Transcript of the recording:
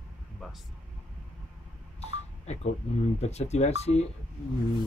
Basta. Ecco, per certi versi,